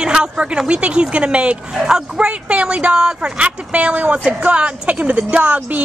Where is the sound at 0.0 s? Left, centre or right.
Centre.